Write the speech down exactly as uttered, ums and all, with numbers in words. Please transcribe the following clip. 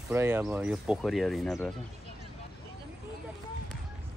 पुरै अब यो पोखरीहरू यिनीहरू रहेछ।